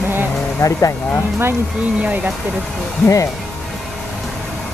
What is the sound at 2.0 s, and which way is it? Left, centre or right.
Speech, right.